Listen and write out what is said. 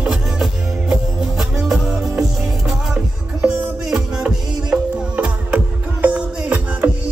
I'm in love with the shape of you. Come on, be my baby. Come on, come on, be my baby.